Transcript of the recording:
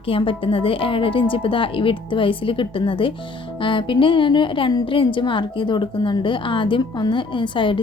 ചെയ്യാൻ പറ്റുന്നത്. 7.5 ഇഞ്ച് ഇപ്പോൾ ഇതാ വിഡ്ത്ത് വൈസിൽ കിട്ടുന്നത്. പിന്നെ ഞാൻ 2.5 ഇഞ്ച് മാർക്ക് ചെയ്ത് കൊടുക്കുന്നുണ്ട്. ആദ്യം ഒന്ന് സൈഡ്.